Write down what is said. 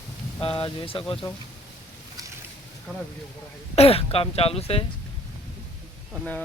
આ જોઈ શકો છો, કામ ચાલુ છે અને.